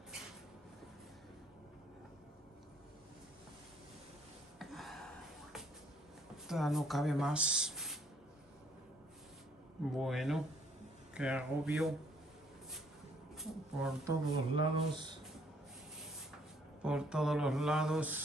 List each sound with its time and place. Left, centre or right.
4.6 s a sound: centre
6.3 s speech: centre
9.9 s speech: centre
13.4 s speech: centre
14.5 s speech: centre
16.8 s speech: centre